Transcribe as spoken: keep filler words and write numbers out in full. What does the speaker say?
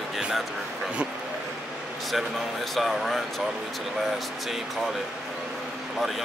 Getting after it from seven on inside runs all the way to the last team call it. Uh, a lot of young.